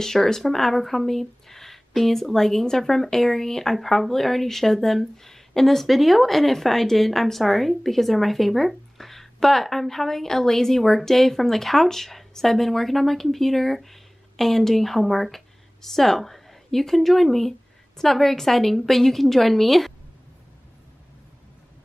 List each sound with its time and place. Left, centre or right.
0.0 s speech: centre